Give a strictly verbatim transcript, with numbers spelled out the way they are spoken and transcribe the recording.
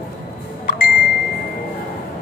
(no speech)